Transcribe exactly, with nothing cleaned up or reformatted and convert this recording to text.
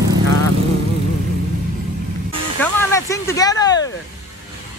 Kami. Come on, let's sing together.